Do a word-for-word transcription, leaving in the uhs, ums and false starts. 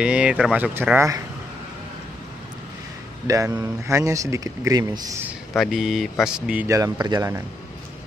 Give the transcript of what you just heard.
Ini termasuk cerah dan hanya sedikit gerimis tadi pas di jalan perjalanan.